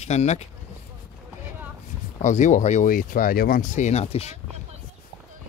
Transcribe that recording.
Istennek. Az jó, ha jó étvágya van, szénát is.